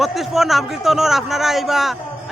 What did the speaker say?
32 পর নাম কীর্তনর আপনারা আইবা।